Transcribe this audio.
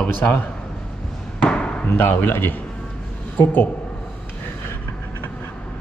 Besar. Rendah pula je. Koko.